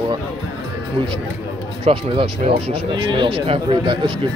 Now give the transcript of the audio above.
Trust me, that smells every bit as good.